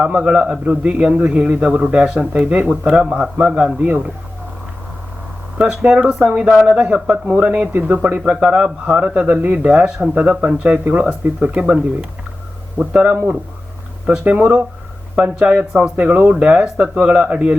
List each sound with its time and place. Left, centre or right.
0.0 s speech: right
1.4 s a man's voice: centre
3.8 s speech: right
5.5 s speech: centre
7.7 s speech: right
8.1 s a man's voice: right
9.1 s speech: right
12.8 s a man's voice: right
16.0 s speech: right